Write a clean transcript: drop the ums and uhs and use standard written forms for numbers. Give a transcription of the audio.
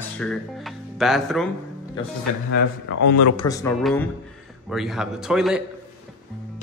Master bathroom. You're also gonna have your own little personal room where you have the toilet.